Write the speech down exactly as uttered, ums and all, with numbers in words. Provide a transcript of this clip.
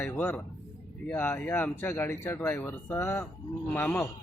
Driver या या आमच्या गाडीच्या ड्रायव्हरचा मामा होता.